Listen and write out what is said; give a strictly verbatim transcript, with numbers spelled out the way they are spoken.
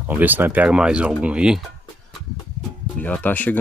Vamos ver se nós pega mais algum aí. Já tá chegando.